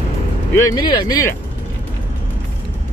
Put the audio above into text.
Iwe mirira, mirira.